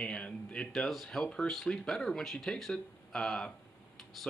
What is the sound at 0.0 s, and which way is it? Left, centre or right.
Speech, centre.